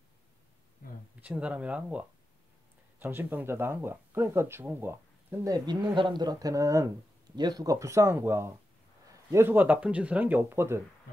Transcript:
미친 사람이라 한 거야. 정신병자다 한 거야. 그러니까 죽은 거야. 근데 믿는 사람들한테는 예수가 불쌍한 거야. 예수가 나쁜 짓을 한 게 없거든.